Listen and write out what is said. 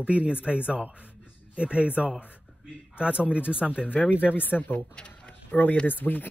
Obedience pays off. It pays off. God told me to do something very, very simple earlier this week.